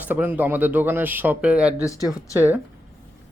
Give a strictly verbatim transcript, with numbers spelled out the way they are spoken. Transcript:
আসতে পারেন। তো আমাদের দোকানের শপের অ্যাড্রেসটি হচ্ছে।